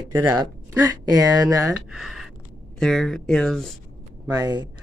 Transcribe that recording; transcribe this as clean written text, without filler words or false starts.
Picked it up, and there is my